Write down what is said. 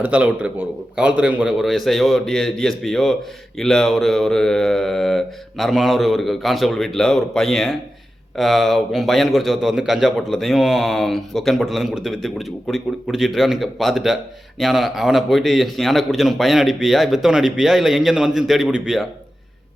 அடுத்தால விட்டுரு. இப்போ ஒரு காவல்துறை ஒரு எஸ்ஐயோ டிஎஸ்பியோ இல்லை ஒரு ஒரு நார்மலான ஒரு ஒரு கான்ஸ்டபிள் வீட்டில் ஒரு பையன், உன் பையனுக்கு ஒரு சொத்தை வந்து கஞ்சா பொட்டலத்தையும் கொக்கன் பொட்டலத்தையும் கொடுத்து விற்று குடிச்சிட்டு இருக்கான். நீ பார்த்துட்ட. நீ அவனை போயிட்டு நீ ஏன்டா குடிச்ச, பையனை அடிப்பியா, வித்தவனை அடிப்பியா, இல்லை எங்கேருந்து வந்து தேடி பிடிப்பியா?